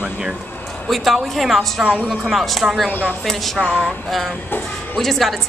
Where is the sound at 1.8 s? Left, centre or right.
Right.